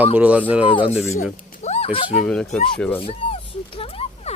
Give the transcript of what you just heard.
Tam buralar nereler ben de bilmiyorum. Hepsi birbirine karışıyor bende. Olsun, tamam mı?